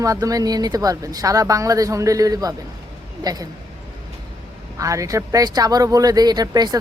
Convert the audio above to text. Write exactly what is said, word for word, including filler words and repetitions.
মাধ্যমে নিয়ে নিতে পারবেন, সারা বাংলাদেশ হোম ডেলিভারি পাবেন। দেখেন, আর এটার প্রাইসটা আবারও বলে দিই, এটার প্রাইসটা।